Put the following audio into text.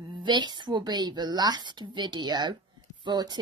This will be the last video for